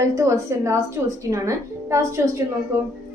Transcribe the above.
12th question last question ആണ്. Last question നോക്കൂ.